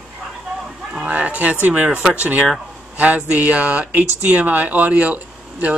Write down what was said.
I can't see my reflection here. Has the HDMI audio.